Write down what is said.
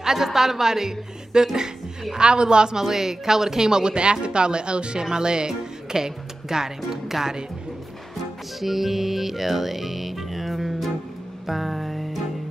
I just thought about it. I would lost my leg. I would have came up with the afterthought like, oh shit, my leg. Okay, got it, got it. GLAM by.